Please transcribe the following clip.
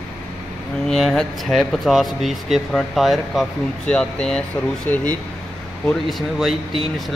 यह है 650/20 के फ्रंट टायर, काफ़ी ऊंचे आते हैं शुरू से ही। और इसमें वही 3।